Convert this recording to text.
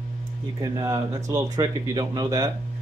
You can, that's a little trick if you don't know that.